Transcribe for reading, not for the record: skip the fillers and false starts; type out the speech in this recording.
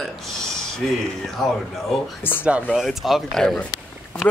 Shit, I don't know. Stop, bro. It's off the camera. Right.